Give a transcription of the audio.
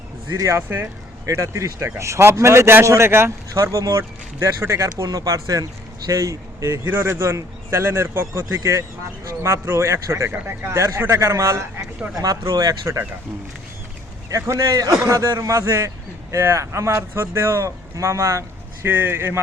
জিরি আছে, এটা 30 টাকা। সব মিলে 150 টাকা। সর্বমোট 150 টাকার পণ্য পাচ্ছেন সেই হিরো রেজন চ্যানেলের পক্ষ থেকে মাত্র 100 টাকা। 150 টাকার মাল মাত্র 100 টাকা। এখন এই আপনাদের মাঝে আমার শ্রদ্ধেয় মামা, সে এই।